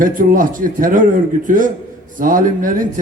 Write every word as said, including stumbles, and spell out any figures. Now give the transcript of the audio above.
Fethullahçı terör örgütü zalimlerin.